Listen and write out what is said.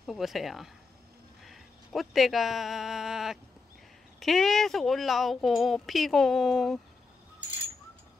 이거 보세요. 꽃대가 계속 올라오고 피고.